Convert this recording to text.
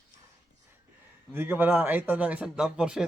Hindi ka pa nakakita ng 100%.